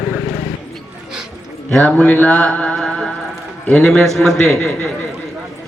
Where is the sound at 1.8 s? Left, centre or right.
Centre.